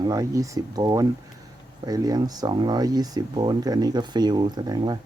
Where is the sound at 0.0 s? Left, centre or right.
Centre.